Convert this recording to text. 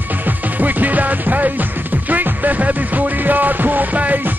Wicked and pace. Drink the heavies for the hardcore bass.